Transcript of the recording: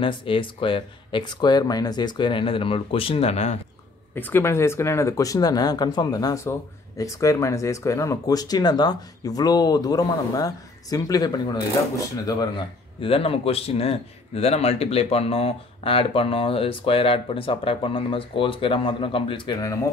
A square, x square minus a square என்னது? நம்மளோட question தானே. X square minus a square என்னது? Question தானே, கன்ஃபார்ம் தானே. So x square minus a ஸ்கொயர்னா நம்ம கொஸ்டினை தான் இவ்வளோ தூரமாக நம்ம சிம்பிளிஃபை பண்ணி கொண்டு வந்தோம். இதுதான் கொஸ்டின். இதை பாருங்க, இதுதான் நம்ம கொஸ்டின். இதுதானே மல்டிப்ளை பண்ணோம், ஆட் பண்ணோம், ஸ்கொயர் ஆட் பண்ணி சப்ராக்ட் பண்ணோம், இந்த மாதிரி ஹோல் ஸ்கொயராக மாற்றணும், கம்ப்ளீட் ஸ்கொயர் என்னமோ.